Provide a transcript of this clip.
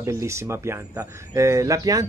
Bellissima pianta. La pianta.